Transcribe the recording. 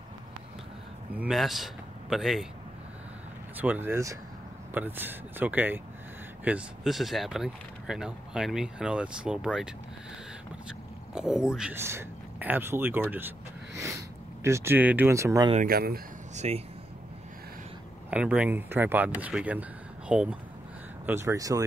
Mess, but hey, that's what it is. But it's okay, because this is happening right now behind me. I know that's a little bright, but it's gorgeous. Absolutely gorgeous. Just doing some running and gunning. See, I didn't bring tripod this weekend home. That was very silly.